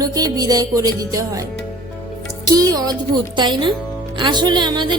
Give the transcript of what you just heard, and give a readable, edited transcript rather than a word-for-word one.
বিদায় করে দিতে হয়। কি অদ্ভুত, তাই না? আসলে আমাদের